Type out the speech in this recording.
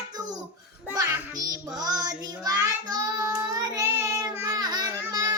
તું, બાકી બધી વાતો રે.